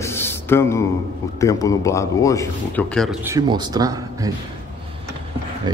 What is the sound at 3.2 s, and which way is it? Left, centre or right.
Speech, centre.